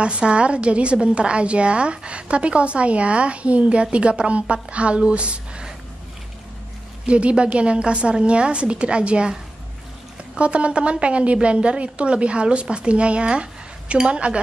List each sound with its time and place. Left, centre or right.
0.0 s a woman's voice: right
7.1 s a woman's voice: right